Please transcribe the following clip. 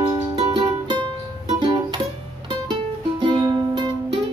(no speech)